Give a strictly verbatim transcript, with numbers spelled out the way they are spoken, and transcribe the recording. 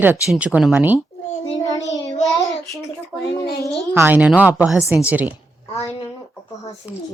రక్షించుకొనుమని నిన్ను నీవే రక్షించుకొనుమని ఆయనను అపహసించిరి. ఆయనను అపహసించి.